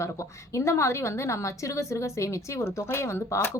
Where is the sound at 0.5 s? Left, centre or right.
Left.